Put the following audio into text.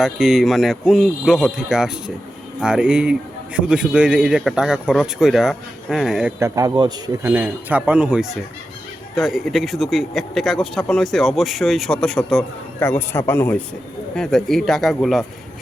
কি মানে কোন গ্রহ থেকে আসছে? আর এই শুধু শুধু এই যে একটা টাকা খরচ কইরা, হ্যাঁ, একটা কাগজ এখানে ছাপানো হয়েছে। তা এটা কি শুধু কি একটা কাগজ ছাপানো হয়েছে? অবশ্যই শত শত কাগজ ছাপানো হয়েছে। হ্যাঁ, তা এই টাকাগুলা।